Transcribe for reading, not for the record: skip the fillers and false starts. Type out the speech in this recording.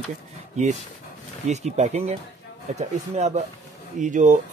ठीक है, ये इसकी पैकिंग है। अच्छा, इसमें अब ये जो।